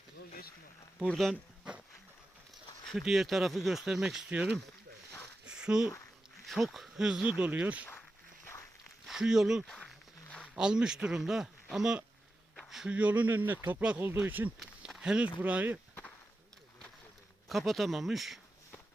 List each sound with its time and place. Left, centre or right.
2.9 s speech: centre
5.5 s a sound: centre
6.4 s speech: centre
9.0 s speech: centre
10.6 s speech: centre
12.5 s a sound: centre
12.9 s speech: centre
14.0 s speech: right
14.6 s a sound: centre
15.4 s speech: centre
17.5 s speech: centre